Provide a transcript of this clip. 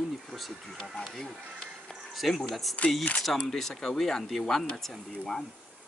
Ny procédure anareo. Zay mbola tsy te hiditra amin'ny resaka hoe andeha ho any na tsy andeha ho any.